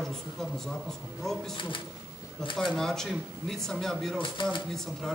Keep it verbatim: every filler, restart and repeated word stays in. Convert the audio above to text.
Sukladno zakonskom propisu. Na taj način niti sam ja birao stan, niti sam tražio.